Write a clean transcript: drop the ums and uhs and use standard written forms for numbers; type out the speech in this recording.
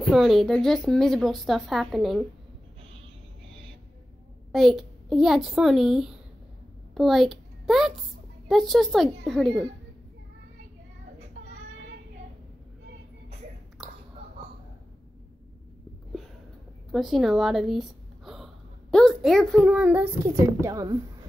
Funny. They're just miserable stuff happening. Like, yeah, it's funny, but like, that's just like hurting them. I've seen a lot of these. Those airplane ones, those kids are dumb.